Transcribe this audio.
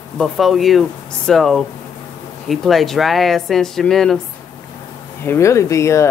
Before You. So he played dry ass instrumentals. He really be